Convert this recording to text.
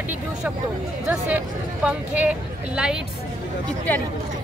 घेऊ शकतो, जसे पंखे, लाईट्स इत्यादी.